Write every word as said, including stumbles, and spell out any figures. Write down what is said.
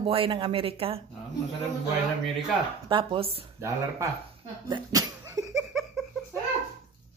Buhay ng Amerika. Ah, masarap buhay sa Amerika. Tapos, Dollar pa.